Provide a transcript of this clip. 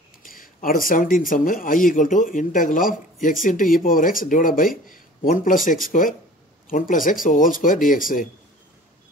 அடுத்து 17 sum, I equal to integral of x into e power x divide by 1 plus x square 1 plus x whole square dx.